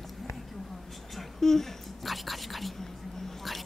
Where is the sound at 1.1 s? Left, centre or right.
Centre.